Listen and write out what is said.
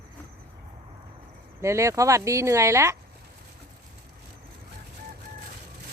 เร็วๆเขาหวัดดีเหนื่อยแล้ว